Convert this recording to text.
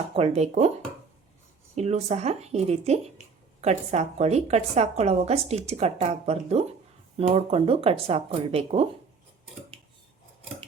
ಹಾಕ್ಕೊಳ್ಬೇಕು. ಇಲ್ಲೂ ಸಹ ಈ ರೀತಿ ಕಟ್ಸ್ ಹಾಕ್ಕೊಳ್ಳಿ. ಕಟ್ಸ್ ಹಾಕ್ಕೊಳ್ಳೋವಾಗ ಸ್ಟಿಚ್ ಕಟ್ ಆಗಬಾರ್ದು, ನೋಡಿಕೊಂಡು ಕಟ್ಸ್ ಹಾಕ್ಕೊಳ್ಬೇಕು.